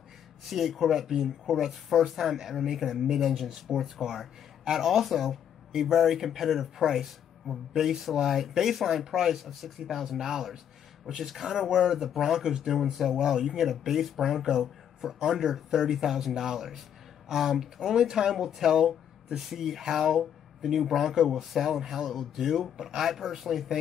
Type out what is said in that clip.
C8 Corvette being Corvette's first time ever making a mid-engine sports car at also a very competitive price, baseline price of $60,000, which is kind of where the Bronco's doing so well. You can get a base Bronco for under $30,000. Only time will tell to see how the new Bronco will sell and how it will do, but I personally think